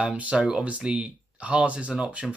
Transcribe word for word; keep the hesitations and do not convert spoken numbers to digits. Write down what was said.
Um, so obviously Haas is an option.